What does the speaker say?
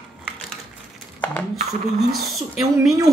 Nossa, olha isso. É um Minion.